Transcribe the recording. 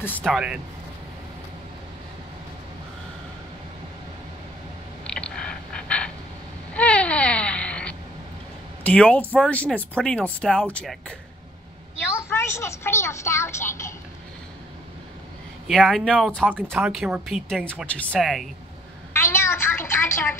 This started. The old version is pretty nostalgic. The old version is pretty nostalgic. Yeah, I know Talking Tom can repeat things what you say. I know Talking Tom can